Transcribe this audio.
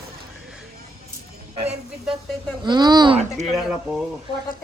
ಬೀಳಲ್ಲಪ್ಪ.